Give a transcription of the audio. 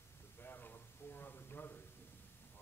The battle of four other brothers.